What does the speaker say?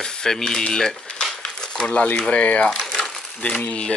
F1000 con la livrea dei 1000.